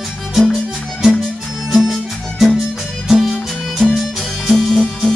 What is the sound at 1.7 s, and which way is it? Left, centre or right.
Music, centre.